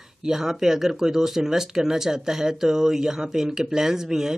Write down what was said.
यहाँ पे अगर कोई दोस्त इन्वेस्ट करना चाहता है तो यहाँ पे इनके प्लान्स भी हैं।